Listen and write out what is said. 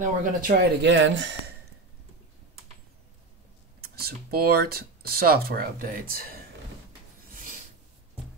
Now we're gonna try it again. Support software update.